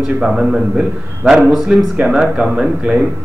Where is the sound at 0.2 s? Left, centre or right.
Centre.